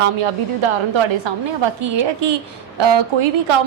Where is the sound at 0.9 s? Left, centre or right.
Right.